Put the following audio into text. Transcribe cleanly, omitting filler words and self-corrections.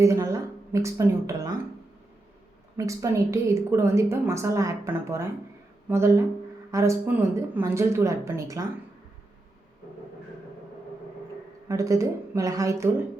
இதை நல்லா மிக்ஸ் பண்ணி விட்டுறலாம். மிக்ஸ் பண்ணிவிட்டு இது கூட வந்து இப்போ மசாலா ஆட் பண்ண போகிறேன். முதல்ல அரை ஸ்பூன் வந்து மஞ்சள் தூள் ஆட் பண்ணிக்கலாம். அடுத்தது மிளகாய்த்தூள்.